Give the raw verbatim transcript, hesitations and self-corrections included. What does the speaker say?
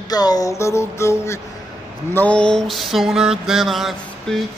Go. Little do we no sooner than I speak.